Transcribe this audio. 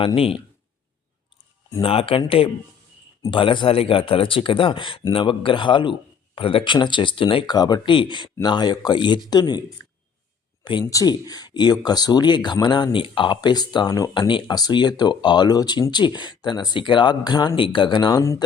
నాకంటే బలశాలిగా తలచి కదా నవగ్రహాలు ప్రదక్షిణ చేస్తున్నాయి, కాబట్టి నా యొక్క ఎత్తుని పెంచి ఈ యొక్క సూర్య గమనాన్ని ఆపేస్తాను అని అసూయతో ఆలోచించి తన శిఖరాగ్రాన్ని గగనాంత.